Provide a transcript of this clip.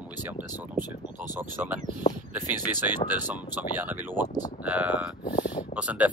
Och vi ser om det är så de ser ut mot oss också. Men det finns vissa ytor som vi gärna vill åt. Och sen.